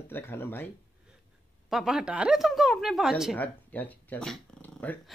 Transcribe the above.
तेरा खाना भाई। पापा हटा रहे तुमको अपने पास से। हट, चल।